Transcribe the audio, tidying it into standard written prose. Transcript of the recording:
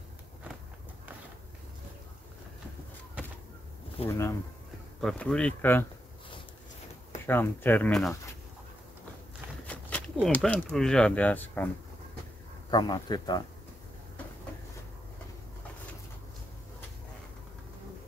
Punem păturică și am terminat. Bun, pentru ziua de azi cam atâta.